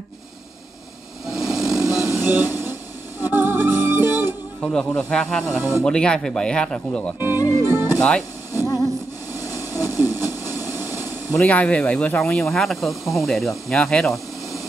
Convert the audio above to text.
Không được, không được, hát là không được, 102,7 h là không được rồi. Đấy. 102,7 vừa xong nhưng mà hát là không để được nhá, hết rồi.